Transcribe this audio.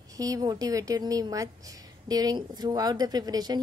He motivated me much throughout the preparation.